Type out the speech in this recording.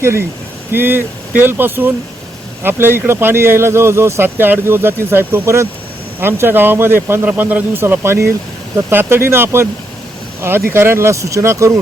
केली की टेलपासून आपल्या इकडं पाणी यायला जवळजवळ 7 ते 8 दिवस जातील साहेब, तोपर्यंत आमच्या गावामध्ये 15-15 दिवसाला पाणी येईल. तर तातडीनं आपण अधिकाऱ्यांना सूचना करून.